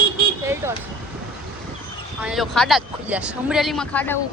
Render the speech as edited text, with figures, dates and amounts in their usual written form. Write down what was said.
Seltos. અને જો ખાડા જ ખુલ્યા છે અમરેલીમાં ખાડા.